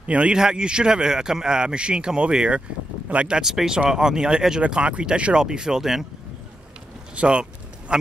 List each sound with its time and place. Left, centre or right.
0.0 s speech: right; by 6.0 s centre
7.2 s speech: right